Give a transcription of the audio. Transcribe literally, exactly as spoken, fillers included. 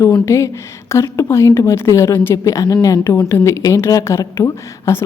ఉంటే correct point మరిది గారు అని చెప్పి అనన్య అంటూ ఉంటుంది. ఏంట్రా కరెక్టు, అసలు?